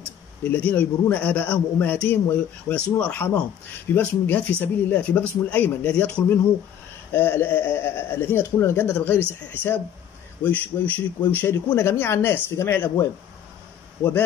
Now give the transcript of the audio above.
للذين يبرون آباءهم وأمهاتهم ويصلون أرحامهم، في باب اسمه الجهاد في سبيل الله، في باب اسمه الأيمن الذي يدخل منه الذين يدخلون الجنة بغير حساب ويشاركون جميع الناس في جميع الأبواب. وباب.